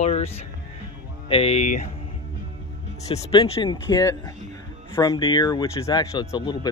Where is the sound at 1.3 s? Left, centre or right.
Left.